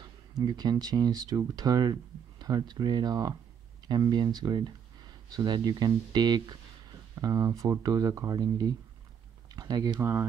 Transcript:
You can change to third grid or ambience grid so that you can take photos accordingly. Like if I